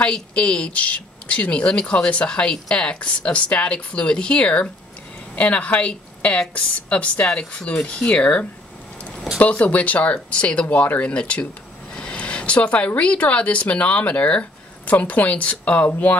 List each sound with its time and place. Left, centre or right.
0.0 s a woman's voice: left